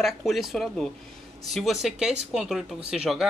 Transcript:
Para colecionador. Se você quer esse controle para você jogar,